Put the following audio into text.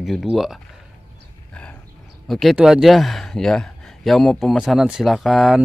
72. Oke, itu aja ya. Yang mau pemesanan silakan.